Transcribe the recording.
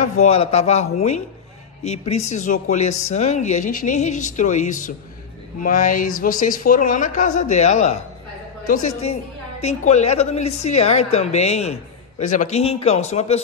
Avó, ela estava ruim e precisou colher sangue, a gente nem registrou isso, mas vocês foram lá na casa dela. Então vocês têm coleta domiciliar também. Por exemplo, aqui em Rincão, se uma pessoa